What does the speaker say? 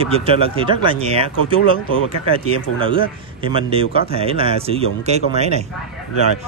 Chụp giật trợ lực thì rất là nhẹ, cô chú lớn tuổi và các chị em phụ nữ thì mình đều có thể là sử dụng cái con máy này. Rồi.